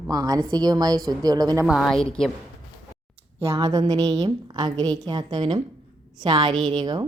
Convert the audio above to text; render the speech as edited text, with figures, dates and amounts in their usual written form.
മാനസികവുമായ ശുദ്ധിയുള്ളവനുമായിരിക്കും. യാതൊന്നിനെയും ആഗ്രഹിക്കാത്തവനും ശാരീരികവും.